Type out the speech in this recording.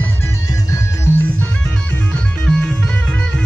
(no speech)